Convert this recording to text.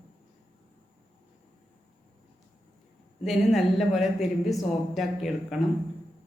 ഇതിന് നല്ലപോലെ തിരുമ്പി സോഫ്റ്റാക്കി എടുക്കണം.